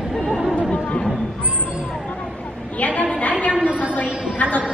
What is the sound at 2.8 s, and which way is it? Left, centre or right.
Speech, left.